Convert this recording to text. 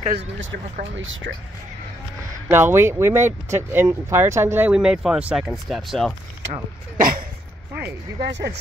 Because Mr. McCrawley's strict. No, we made, in fire time today, we made fun of Second Step, so. Oh. Why? You guys had